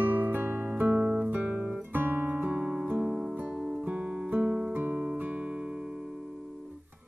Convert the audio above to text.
(no speech)